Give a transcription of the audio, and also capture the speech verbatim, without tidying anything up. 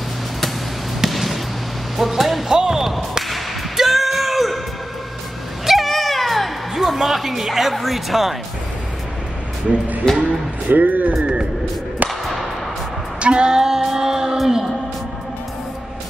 We're playing Pong! Dude! Dude! You are mocking me every time. We're playing Pong. Dude!